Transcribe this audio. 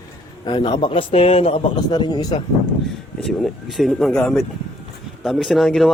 Ay, nakabaklas na yan, nakabaklas na rin yung isa. Sinot ng gamit. Dami kasi na ginawa.